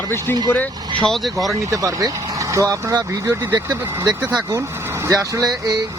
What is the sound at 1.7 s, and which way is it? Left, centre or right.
Speech, right.